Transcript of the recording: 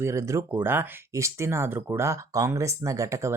ಇದ್ರೂ ಕೂಡ ಇಷ್ಟು ದಿನ ಆದರೂ ಕೂಡ ಕಾಂಗ್ರೆಸ್ನ ಘಟಕವನ್ನು.